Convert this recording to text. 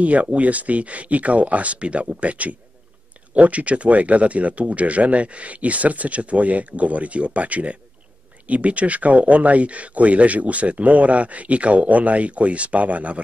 Ujesti i kao aspida u peći. Oči će tvoje gledati na tuđe žene i srce će tvoje govoriti opačine. I bit ćeš kao onaj koji leži usred mora i kao onaj koji spava na vrhu.